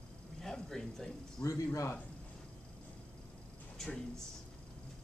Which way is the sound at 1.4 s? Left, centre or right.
Left.